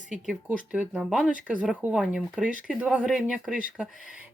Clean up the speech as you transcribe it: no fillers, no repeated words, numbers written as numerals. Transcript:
Скільки коштує одна баночка з врахуванням кришки, 2 гривня кришка.